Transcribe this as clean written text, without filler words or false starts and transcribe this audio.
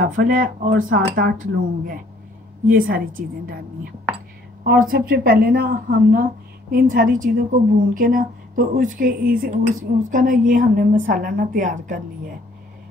जायफल है और 7-8 लौंग है। ये सारी चीज़ें डालनी है। और सबसे पहले ना हम ना इन सारी चीज़ों को भून के ना तो उसका ना ये हमने मसाला ना तैयार कर लिया है।